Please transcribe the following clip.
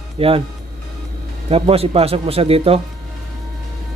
Yan. Tapos ipasok mo siya dito.